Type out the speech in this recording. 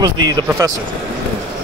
Was the professor.